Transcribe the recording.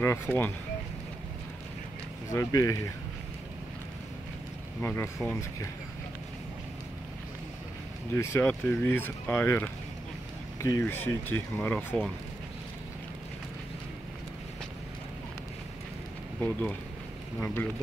Марафон. Забеги марафонские. 10-й Wizz Air Киев Сити марафон. Буду наблюдать.